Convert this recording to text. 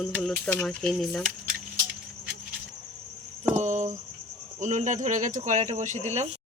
হলুদটা মাখিয়ে নিলাম। তো উনুনটা ধরে গেছে, কড়াইটা বসিয়ে দিলাম।